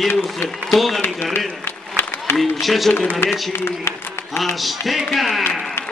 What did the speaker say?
De toda mi carrera, mis muchachos de Mariachi Azteca.